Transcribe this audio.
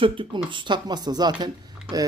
Söktük bunu, su takmazsa zaten.